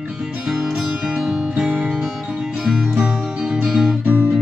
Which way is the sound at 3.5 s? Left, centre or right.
Centre.